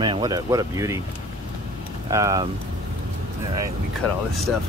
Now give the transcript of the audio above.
Man, what a beauty. All right, let me cut all this stuff.